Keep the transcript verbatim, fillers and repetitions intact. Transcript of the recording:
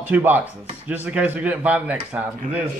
Two boxes, just in case we didn't find it next time, because it is.